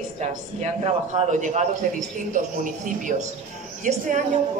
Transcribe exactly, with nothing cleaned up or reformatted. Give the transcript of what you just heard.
Que han trabajado, llegados de distintos municipios. Y este año.